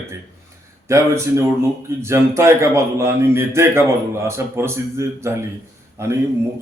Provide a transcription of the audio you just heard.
त्यावेळची निवडणूक की जनता एका बाजूला आणि नेते एका बाजूला अशा परिस्थिती झाली आणि.